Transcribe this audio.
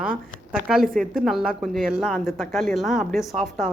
தக்காளி சேர்த்து நல்லா கொஞ்சம் எல்லாம் அந்த தக்காளி எல்லாம் அப்படியே சாஃப்டாக.